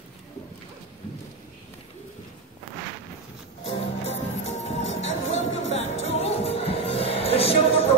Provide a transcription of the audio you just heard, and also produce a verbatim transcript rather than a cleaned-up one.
And welcome back to the show that.